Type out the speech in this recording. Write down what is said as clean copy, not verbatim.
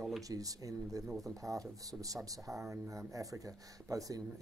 Geologies in the northern part of sort of sub-Saharan Africa, both in